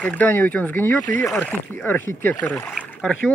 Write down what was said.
Когда-нибудь он сгниет, и архитекторы, археологи.